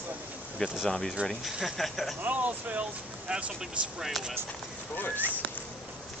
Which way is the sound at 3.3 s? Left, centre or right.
Centre.